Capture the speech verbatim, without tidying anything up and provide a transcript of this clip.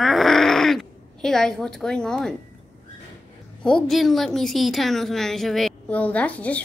Hey guys, what's going on? Hulk didn't let me see Thanos vanish away. Well, that's just